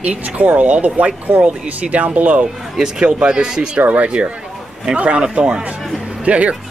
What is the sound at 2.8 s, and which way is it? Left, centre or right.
Speech, right.